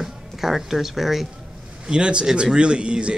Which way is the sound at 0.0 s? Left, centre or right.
Centre.